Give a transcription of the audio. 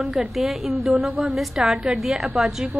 करते हैं। इन दोनों को हमने स्टार्ट कर दिया, अपाचे को।